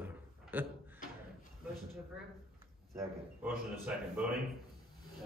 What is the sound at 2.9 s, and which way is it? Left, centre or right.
Speech, centre.